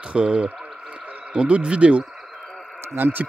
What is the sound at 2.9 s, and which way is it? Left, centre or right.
Speech, right.